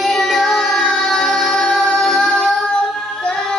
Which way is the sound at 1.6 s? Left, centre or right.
Centre.